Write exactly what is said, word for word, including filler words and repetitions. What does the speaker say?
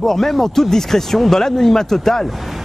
Même en toute discrétion, dans l'anonymat total.